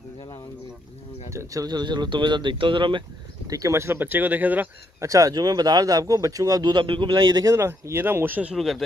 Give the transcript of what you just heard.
चलो चलो चलो, तो मैं ज़रा देखता हूँ ज़रा मैं, ठीक है। माशाल्लाह बच्चे को देखें ज़रा। अच्छा, जो मैं बता रहा था आपको, बच्चों का दूध आप बिल्कुल पिलाएं। ये देखें ज़रा, ये ना मोशन शुरू करते हैं।